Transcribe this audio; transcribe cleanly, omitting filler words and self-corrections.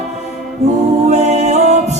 후회 없이.